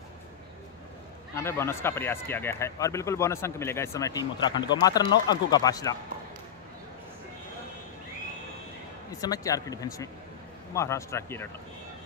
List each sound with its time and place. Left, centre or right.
1.3 s speech: centre
9.2 s speech: centre